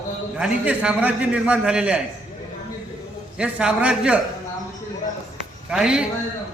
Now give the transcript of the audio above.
घाणीचे साम्राज्य निर्माण झालेले आहे. हे साम्राज्य काही.